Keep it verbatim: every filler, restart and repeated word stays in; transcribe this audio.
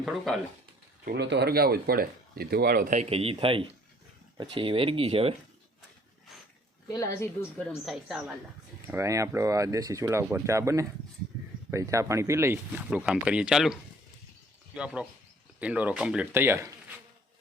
થોડુંક હાલે, ચૂલો તો હરગાવવો જ પડે. એ ધુવાળો થાય કે એ થાય પછી વેરગી છે હવે. પેલા હજી દૂધ ગરમ થાય, ચા વાલા. હવે અહીંયા આપણો આ દેશી ચૂલા ઉપર ચા બને, પછી ચા પાણી પી લઈ, આપણું કામ કરીએ ચાલુ. જો આપણો પિંડોરો કમ્પ્લીટ તૈયાર.